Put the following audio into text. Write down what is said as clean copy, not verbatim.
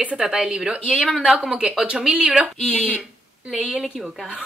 Se trata del libro y ella me ha mandado como que 8000 libros y leí el equivocado.